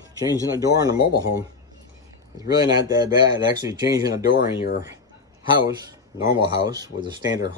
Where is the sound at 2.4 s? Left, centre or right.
Centre.